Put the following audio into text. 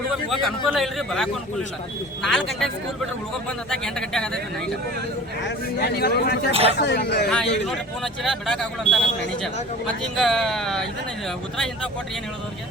ಹೋಗಕ್ ಅನುಕೂಲ ಇಲ್ರಿ, ಬರಾಕು ಅನುಕೂಲ ಇಲ್ಲ. 4 ಗಂಟೆಗೆ ಸ್ಕೂಲ್ ಬಿಟ್ರೆ ಹುಡುಗರು ಬಂದ್ ಹತ್ತಾಕ 8 ಗಂಟೆಗೆ ಆಗತೈತ್ರಿ ನೈಟ್. ಈಗ ನೋಡ್ರಿ, ಫೋನ್ ಹಚ್ಚಿರ ಬಿಡಾಕ ಆಗುಲ್ಲ ಅಂತ ನನ್ನ ಮ್ಯಾನೇಜರ್. ಮತ್ತೆ ಹಿಂಗ ಇದನ್ನ ಉತ್ತರ ಇಂಥ ಕೊಟ್ರೆ ಏನು ಹೇಳೋದು ಅವ್ರಿಗೆ?